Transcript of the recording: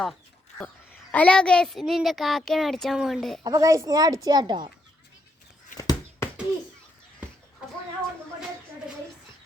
Hello guys, നിന്റെ കാക്കയാണ് അടിച്ചാൻ pond. അപ്പൊ guys, ഞാൻ അടിച്ചു കേട്ടോ. അപ്പോൾ ഞാൻ ഒന്നും കൂടി അടിച്ചോട്ടെ ഗൈസ്.